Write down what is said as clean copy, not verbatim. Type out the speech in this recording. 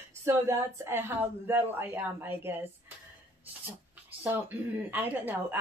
So that's how little I am, I guess. So I don't know.